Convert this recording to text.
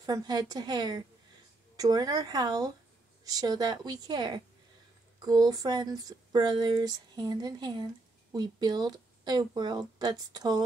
From head to hair. Join our howl, show that we care. Ghoulfriends, brothers, hand in hand, we build a world that's total